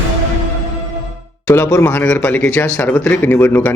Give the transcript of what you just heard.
सोलापूर महानगरपालिकेच्या सार्वत्रिक निवडणुकांनी.